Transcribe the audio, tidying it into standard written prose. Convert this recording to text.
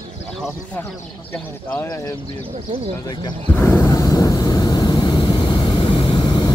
然后在 Airbnb，然后再盖。